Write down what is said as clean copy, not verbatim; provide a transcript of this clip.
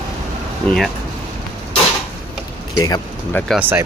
นี่ฮะ โอเคครับ แล้วก็ใส่